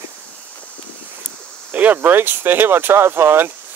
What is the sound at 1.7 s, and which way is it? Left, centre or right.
Speech, right.